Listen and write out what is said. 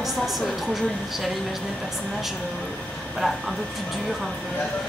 Constance trop jolie. J'avais imaginé le personnage voilà, un peu plus dur, un peu.